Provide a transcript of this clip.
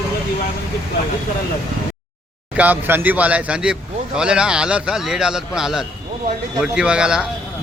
काम संदीप आलाय. संदीप सवाल ना, आलाच हा, लेट आलात पण आलात मूर्ती बघायला.